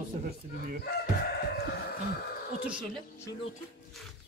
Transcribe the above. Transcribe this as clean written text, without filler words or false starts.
Sefer siliniyor. Tamam. Otur şöyle. Şöyle otur.